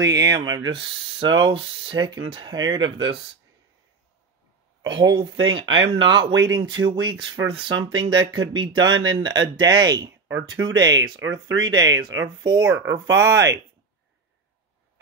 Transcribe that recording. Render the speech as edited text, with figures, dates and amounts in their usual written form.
Am. I'm just so sick and tired of this whole thing. I'm not waiting 2 weeks for something that could be done in a day, or 2 days, or 3 days, or 4, or 5.